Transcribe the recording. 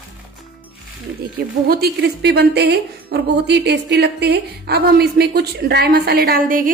ये देखिए बहुत ही क्रिस्पी बनते हैं और बहुत ही टेस्टी लगते हैं। अब हम इसमें कुछ ड्राई मसाले डाल देंगे।